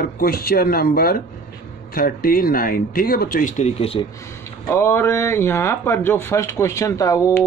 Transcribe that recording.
Question number 39। ठीक है बच्चों, इस तरीके से। और यहाँ पर जो फर्स्ट क्वेश्चन था वो